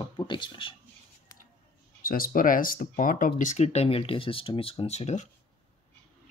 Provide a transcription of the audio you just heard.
Output expression. So as far as the part of discrete time LTI system is considered,